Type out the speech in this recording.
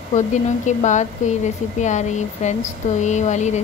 बहुत दिनों के बाद कोई रेसिपी आ रही है फ्रेंड्स, तो ये वाली।